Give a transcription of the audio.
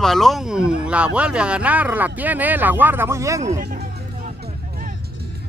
Balón, la vuelve a ganar, la tiene, la guarda muy bien.